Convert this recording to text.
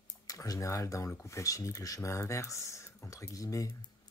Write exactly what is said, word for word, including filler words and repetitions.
En général, dans le couple alchimique, le chemin inverse, entre guillemets.